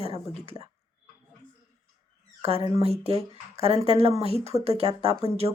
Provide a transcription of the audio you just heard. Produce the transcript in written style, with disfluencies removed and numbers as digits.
चेहरा बघितला. कारण माहिती आहे, कारण त्यांना माहीत होतं की आता आपण जग.